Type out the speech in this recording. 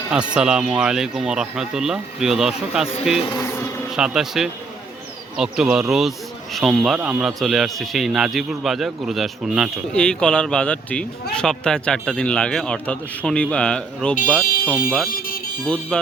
আসসালামু আলাইকুম রহমতুল্লাহ। প্রিয় দর্শক, আজকে 27শে অক্টোবর রোজ সোমবার আমরা চলে আসছি সেই নাজিরপুর বাজার, গুরুদাসপুর, নাটোর। এই কলার বাজারটি সপ্তাহে 4টা দিন লাগে, অর্থাৎ শনিবার, রোববার, সোমবার, বুধবার।